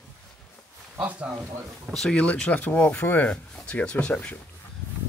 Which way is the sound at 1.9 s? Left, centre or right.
Centre.